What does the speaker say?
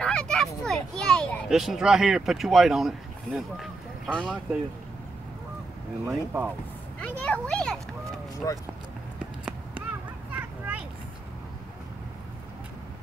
That foot, yeah. This one's right here. Put your weight on it, and then turn like this, and then lean forward. I get wet. Right. Now, what's that race?